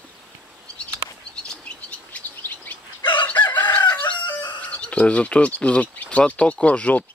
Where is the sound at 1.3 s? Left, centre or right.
Centre.